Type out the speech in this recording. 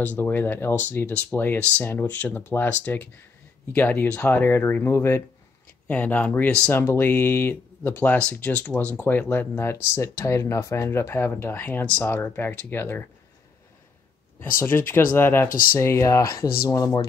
Because of the way that LCD display is sandwiched in the plastic, you got to use hot air to remove it. And on reassembly, the plastic just wasn't quite letting that sit tight enough. I ended up having to hand solder it back together. So just because of that, I have to say this is one of the more